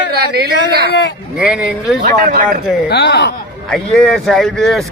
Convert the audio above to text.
నేను ఇంగ్లీష్ మాట్లాడితే IAS, IPS.